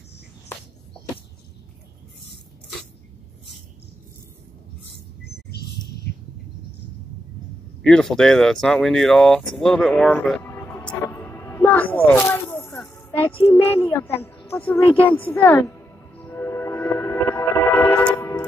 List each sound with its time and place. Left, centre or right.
5.2 s bird: left
7.8 s a sound: centre
13.5 s speech: centre
15.3 s music: centre